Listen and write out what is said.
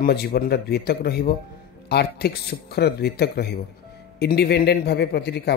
ଆମ ଜୀବନର ଦ୍ୱିତକ ରହିବ, ଆର୍ଥିକ ସୁଖର ଦ୍ୱିତକ ରହିବ। ଇଣ୍ଡିପେଣ୍ଡେଣ୍ଟ ଭାବେ ପ୍ରତିଟି କାମ।